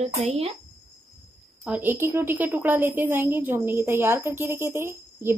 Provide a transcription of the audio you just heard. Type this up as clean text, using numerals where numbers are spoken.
नहीं है। और एक एक रोटी का टुकड़ा लेते जाएंगे जो हमने ये तैयार करके रखे थे। ये।